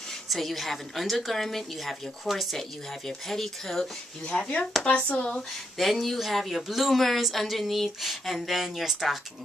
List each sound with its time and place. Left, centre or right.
0.3 s a woman's voice: centre
4.3 s speech: centre
4.8 s speech: left
5.8 s a woman's voice: centre